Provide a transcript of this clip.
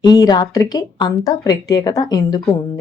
ఈ రాత్రికి అంత ప్రత్యేకత ఎందుకు ఉంది?